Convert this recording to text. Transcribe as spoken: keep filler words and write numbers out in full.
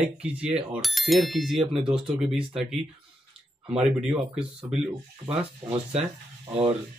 Like कीजिए और share कीजिए अपने दोस्तों के बीच, ताकि हमारी वीडियो आपके सभी लोगों के पास पहुंच जाए। और।